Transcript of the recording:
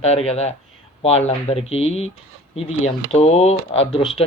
కదా, వాళ్ళందరికీ ఇది ఎంతో అదృష్టం.